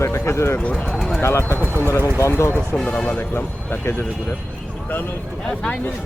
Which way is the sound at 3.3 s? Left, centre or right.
Left.